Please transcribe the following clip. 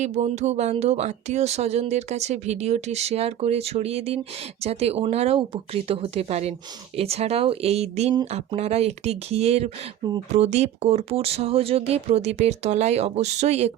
বন্ধু বান্ধব, আত্মীয় স্বজনদের কাছে ভিডিওটি শেয়ার করে ছড়িয়ে দিন, যাতে ওনারাও উপকৃত হতে পারেন। এছাড়াও এই দিন আপনারা একটি ঘিয়ের প্রদীপ কর্পূর সহযোগে প্রদীপের তলায় অবশ্যই।